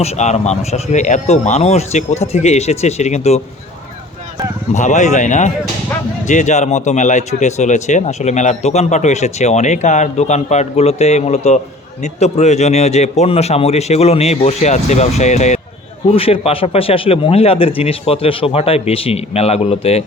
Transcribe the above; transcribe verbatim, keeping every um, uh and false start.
আর মানুষ। আসলে এত মানুষ যে কোথা থেকে এসেছে সেটি কিন্তু ভাবাই যায় না। যে যার মতো মেলায় ছুটে চলেছেন। আসলে মেলার দোকানপাটও এসেছে অনেক, আর দোকানপাটগুলোতে মূলত নিত্য প্রয়োজনীয় যে পণ্য সামগ্রী সেগুলো নিয়েই বসে আছে ব্যবসায়ীরা। পুরুষের পাশাপাশি আসলে মহিলাদের জিনিসপত্রের শোভাটাই বেশি মেলাগুলোতে।